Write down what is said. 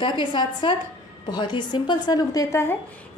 के साथ साथ बहुत ही सिंपल सा लुक देता है।